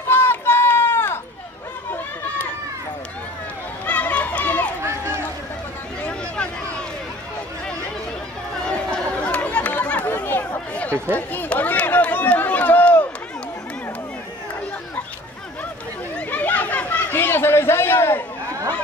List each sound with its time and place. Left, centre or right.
0.0 s run: left
3.8 s run: left
4.8 s run: right
6.0 s a sound: centre
8.6 s chatter: centre
11.1 s run: left
16.2 s chatter: left